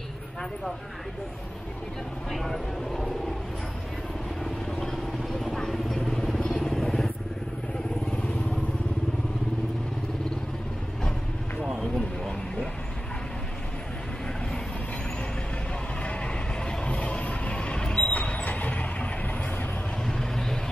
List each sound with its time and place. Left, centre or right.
2.3 s speech: centre
4.7 s vehicle: centre
16.0 s vehicle: left
20.1 s vehicle: centre